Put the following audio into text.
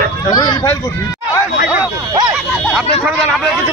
আপনি ছেড়ে দেন, আপনি কিছু।